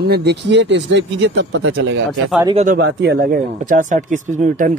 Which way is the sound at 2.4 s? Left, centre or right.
Right.